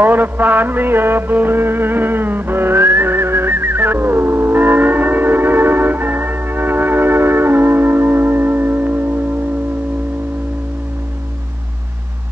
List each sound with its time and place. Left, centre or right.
0.0 s music: right